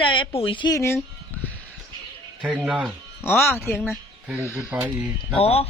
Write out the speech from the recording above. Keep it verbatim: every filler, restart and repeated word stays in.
ได้ไปปลูกอีกที่นึง เทงนา อ๋อเถียงนะ เทงขึ้นไปอีก อ๋อ